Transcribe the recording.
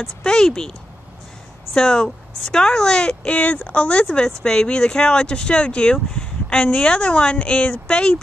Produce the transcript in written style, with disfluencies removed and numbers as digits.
Baby. So Scarlett is Elizabeth's baby, the cow I just showed you, and the other one is Baby.